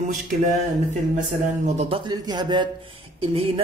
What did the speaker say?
مشكلة مثل مثلا مضادات الالتهابات اللي هي.